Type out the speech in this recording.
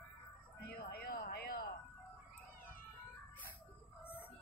Ayo, ayo, ayo.